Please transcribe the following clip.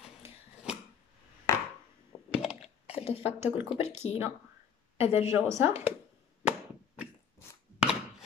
Ed è fatta col coperchino ed è rosa.